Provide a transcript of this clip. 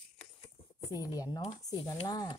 4 เหรียญเนาะ4 ดอลลาร์